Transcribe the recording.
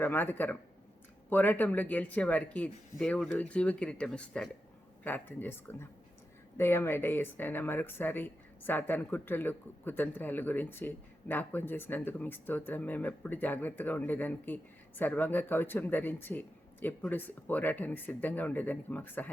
ప్రమాదకరం. పోరాటంలో గెలిచే వారికి దేవుడు జీవకిరీటం ఇస్తాడు. ప్రార్థన చేసుకుందాం. దయామయుడ యేసునాయన, మరొకసారి సాతాను కుట్రలు కుతంత్రాల గురించి జ్ఞాపకం చేసినందుకు మీకు స్తోత్రం. మేము ఎప్పుడు జాగ్రత్తగా ఉండేదానికి, సర్వంగా కవచం ధరించి ఎప్పుడు పోరాటానికి సిద్ధంగా ఉండేదానికి మాకు సహాయం.